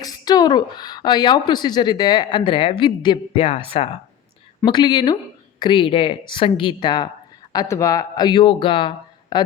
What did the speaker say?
Next ಅವರು ಯಾವ procedure ಇದೆ ಅಂದರೆ ವಿದ್ಯಾಭ್ಯಾಸ. ಮಕ್ಕಳಿಗೇನು ಕ್ರೀಡೆ, ಸಂಗೀತ ಅಥವಾ ಯೋಗ.